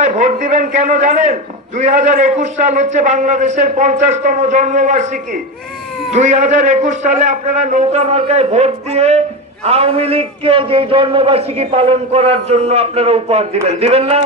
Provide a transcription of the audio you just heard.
Vote দিবেন কেন জানেন? 2021 সাল হচ্ছে বাংলাদেশের 50তম জন্মবার্ষিকী। 2021 সালে আপনারা নৌকা মার্কায় ভোট দিয়ে আওয়ামী লীগকে যে জন্মবার্ষিকী পালন করার জন্য আপনারা উপহার দিবেন, দিবেন না?